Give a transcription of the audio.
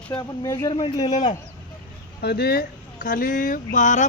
ते आपण मेजरमेंट लिहिलेलं आहे. अगदी खाली 12.